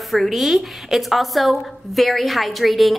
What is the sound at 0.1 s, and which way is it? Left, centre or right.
A woman's voice, centre.